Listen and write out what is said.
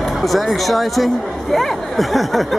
Was that exciting? Yeah.